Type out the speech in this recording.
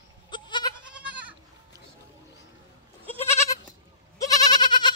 (no speech)